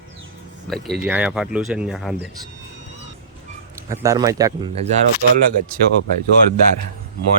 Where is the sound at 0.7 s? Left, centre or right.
Centre.